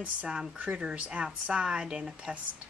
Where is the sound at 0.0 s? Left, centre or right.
Right.